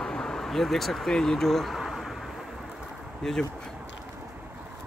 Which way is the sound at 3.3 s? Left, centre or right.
Centre.